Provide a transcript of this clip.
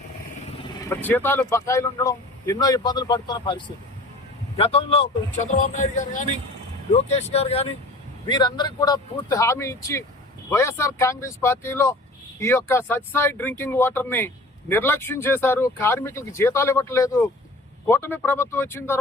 మరి జీతాలు బకాయిలు ఉండడం, ఎన్నో ఇబ్బందులు పడుతున్న పరిస్థితి. గతంలో చంద్రబాబు నాయుడు గారు కానీ, లోకేష్ గారు కానీ వీరందరికీ కూడా పూర్తి హామీ ఇచ్చి వైఎస్ఆర్ కాంగ్రెస్ పార్టీలో ఈ యొక్క సత్యసాయి డ్రింకింగ్ వాటర్ ని నిర్లక్ష్యం చేశారు. కార్మికులకు జీతాలు ఇవ్వట్లేదు. కూటమి ప్రభుత్వం వచ్చిన తర్వాత.